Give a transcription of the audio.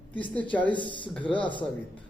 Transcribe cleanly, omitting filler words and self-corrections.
30 ते 40 घरं असावीत.